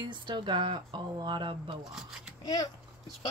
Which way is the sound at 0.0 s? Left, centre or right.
Right.